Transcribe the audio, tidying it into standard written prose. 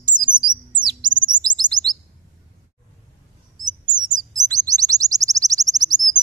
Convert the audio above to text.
(no speech)